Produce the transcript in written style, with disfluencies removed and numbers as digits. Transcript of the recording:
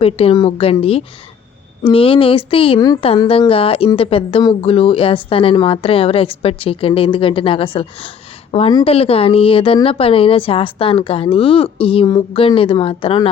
పెట్టిన ముగ్గండి. నేనేస్తే ఇంత అందంగా ఇంత పెద్ద ముగ్గులు వేస్తానని మాత్రం ఎవరు ఎక్స్పెక్ట్ చేయకండి. ఎందుకంటే నాకు అసలు వంటలు కానీ ఏదన్నా పనైనా చేస్తాను, కానీ ఈ ముగ్గు అనేది మాత్రం.